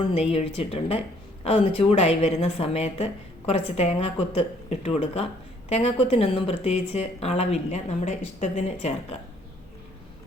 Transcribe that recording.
നെയ്യ് ഒഴിച്ചിട്ടുണ്ട്. അതൊന്ന് ചൂടായി വരുന്ന സമയത്ത് കുറച്ച് തേങ്ങാക്കൊത്ത് ഇട്ട് കൊടുക്കാം. തേങ്ങാക്കൊത്തിനൊന്നും പ്രത്യേകിച്ച് അളവില്ല, നമ്മുടെ ഇഷ്ടത്തിന് ചേർക്കാം.